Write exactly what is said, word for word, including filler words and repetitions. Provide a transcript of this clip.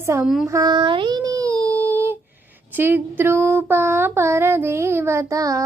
సంహారిణి చిద్రూపా పరదేవత.